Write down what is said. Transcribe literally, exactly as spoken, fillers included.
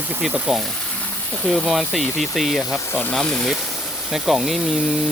ซีซีต่อกล่อง ก็คือประมาณสี่ซีซีอะครับต่อน้ำหนึ่งลิตร ในกล่องนี้มี